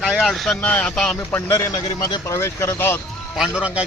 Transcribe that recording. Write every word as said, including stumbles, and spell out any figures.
काही अडचण नाही. आता आम्ही पंढरी नगरीमध्ये प्रवेश करत आहोत. पांडुरंगा.